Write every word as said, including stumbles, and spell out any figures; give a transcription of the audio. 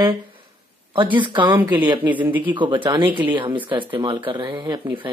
और जिस काम के लिए, अपनी जिंदगी को बचाने के लिए हम इसका इस्तेमाल कर रहे हैं, अपनी।